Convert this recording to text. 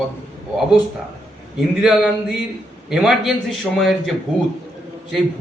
অবস্থা, ইন্দিরা গান্ধীর এমার্জেন্সির সময়ের যে ভূত, সেই।